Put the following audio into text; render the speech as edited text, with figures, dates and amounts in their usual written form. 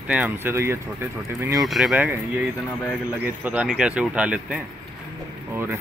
हमसे तो ये छोटे छोटे भी नहीं उठ रहे बैग, ये इतना बैग लगेज पता नहीं कैसे उठा लेते हैं। और।